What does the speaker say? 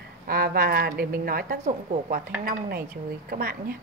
Và để mình nói tác dụng của quả thanh long này cho các bạn nhé.